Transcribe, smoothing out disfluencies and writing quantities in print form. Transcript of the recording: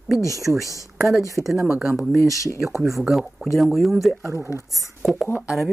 Bigishyushye kandi agifite n'amagambo menshi yo kubivugaho, kugira ngo yumve aruhutse, kuko.